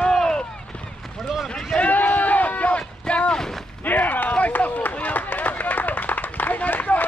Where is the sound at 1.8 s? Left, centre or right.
Left.